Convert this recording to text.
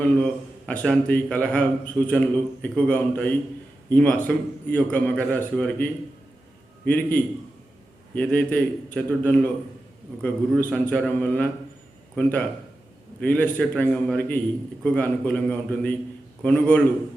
అశాంతి, కలహ సూచనలు ఎక్కువగా ఉంటాయి ఈ మాసం ఈ యొక్క మకర రాశి వారికి. వీరికి ఏదైతే చతుర్థంలో ఒక గురుడు సంచారం వలన కొంత రియల్ ఎస్టేట్ రంగం వారికి ఎక్కువగా అనుకూలంగా ఉంటుంది. కొనుగోళ్ళు.